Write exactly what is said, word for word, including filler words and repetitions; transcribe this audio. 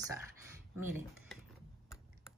Miren.